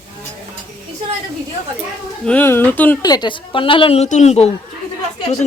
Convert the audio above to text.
নতুন লেটেস্ট কন্যা হলো নতুন বউ, নতুন।